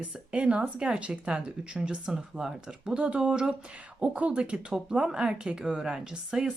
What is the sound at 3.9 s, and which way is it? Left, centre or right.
Speech, right.